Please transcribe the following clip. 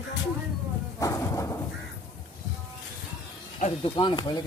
अरे दुकान खोल।